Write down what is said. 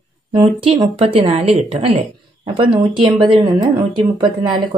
134 കിട്ടും അല്ലേ? അപ്പോൾ 180-ൽ നിന്ന് 134.